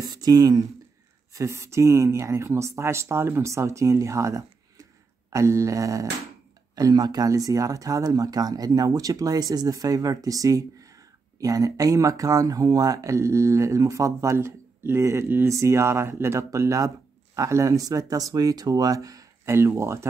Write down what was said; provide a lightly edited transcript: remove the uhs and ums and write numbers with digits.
15، 15، يعني 15 طالب مصوتين لهذا المكان، لزيارة هذا المكان. عندنا which place is the favorite to see؟ يعني أي مكان هو المفضل للزيارة لدى الطلاب؟ أعلى نسبة تصويت هو ال water.